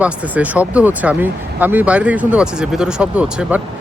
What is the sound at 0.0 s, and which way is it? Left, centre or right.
Speech, centre.